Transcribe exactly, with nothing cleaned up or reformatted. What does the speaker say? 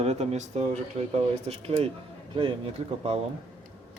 Zaletą jest to, że klej pała jest też klej, klejem, nie tylko pałą.